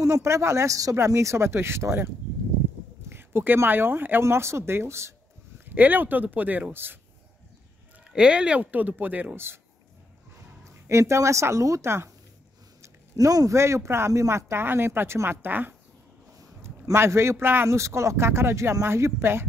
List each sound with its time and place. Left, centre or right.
0.0 s speech: right
4.2 s speech: right
5.7 s speech: right
8.1 s speech: centre
10.6 s speech: right
12.8 s a sound: right
13.6 s speech: right
16.9 s speech: right
17.6 s speech: right